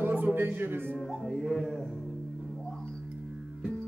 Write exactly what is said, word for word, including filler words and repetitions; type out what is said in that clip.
Also dangerous. Yeah.